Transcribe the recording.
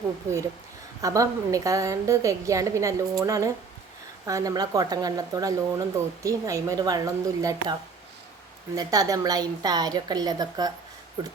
പൂപ്പ് വരും. അപ്പം ഉണ്ണിക്കാണ്ട് കഴുകിയാണ്ട് പിന്നെ നല്ലോണമാണ് നമ്മളെ കോട്ടൺ കണ്ണത്തോട് നല്ലോണം തോത്തി അതിന്മേൽ വെള്ളമൊന്നും ഇല്ല കേട്ടോ. എന്നിട്ട് അത് നമ്മൾ അതിന് താരൊക്കെ ഉള്ളതൊക്കെ.